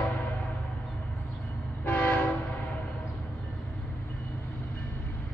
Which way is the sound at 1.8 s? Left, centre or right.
Left.